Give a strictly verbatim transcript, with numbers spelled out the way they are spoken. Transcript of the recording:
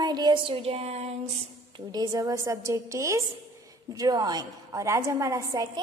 My dear students, today's our subject is drawing और आज हमारा सेकंड।